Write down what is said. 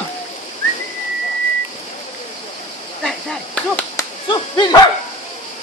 Dai, dai, su, su, vieni!